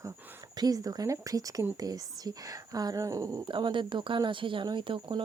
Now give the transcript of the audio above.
Fridge দোকানে fridge কিনতে এসেছি। আর আমাদের দোকান আছে জানোই তো, কোনো।